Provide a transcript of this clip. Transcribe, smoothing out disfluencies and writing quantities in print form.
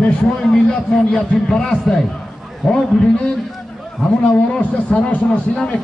Пешвои миллатмон ятимпарастай. О, бибинед, ҳамун аворошта сарошона сила.